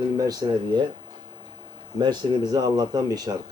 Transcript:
Mersin'e diye Mersin'i bize anlatan bir şarkı.